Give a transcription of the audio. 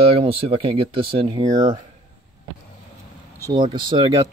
I'm gonna see if I can't get this in here. So like I said, I got